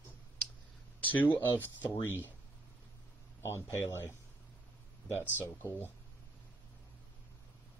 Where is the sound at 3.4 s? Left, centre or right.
Left.